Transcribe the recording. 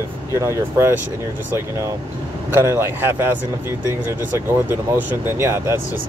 you know, you're fresh and you're just like, you know, kind of like half-assing a few things or just like going through the motion, then yeah, that's just